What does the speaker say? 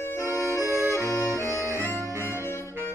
(no speech)